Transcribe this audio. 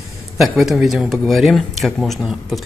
Так, в этом видео мы поговорим, как можно подключить.